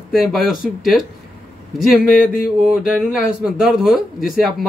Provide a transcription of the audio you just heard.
सकते हैं biopsy test. जीभ में यदि वो रैनुला है उसमें दर्द हो, जिसे आप।